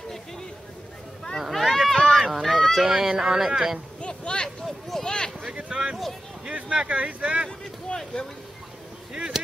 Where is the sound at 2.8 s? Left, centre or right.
Centre.